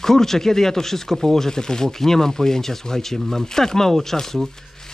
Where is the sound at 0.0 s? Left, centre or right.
Centre.